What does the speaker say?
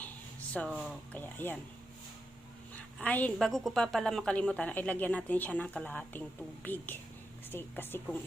So, kaya ayan. Ay, bago ko pa pala makalimutan, ay lagyan natin siya ng kalahating tubig. Kasi kung